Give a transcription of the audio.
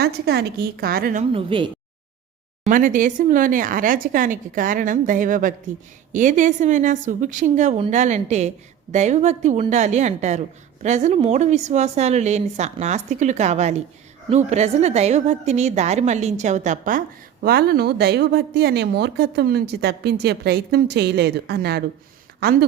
అరాచకానికి కారణం నువ్వే. మన దేశంలోనే అరాచకానికి కారణం దైవభక్తి. ఏ దేశమైనా సుభిక్షంగా ఉండాలంటే దైవభక్తి ఉండాలి అంటారు. ప్రజలు మూఢ విశ్వాసాలు లేని నాస్తికులు కావాలి. నువ్వు ప్రజల దైవభక్తిని దారి మళ్లించావు తప్ప వాళ్ళను దైవభక్తి అనే మూర్ఖత్వం నుంచి తప్పించే ప్రయత్నం చేయలేదు అన్నాడు.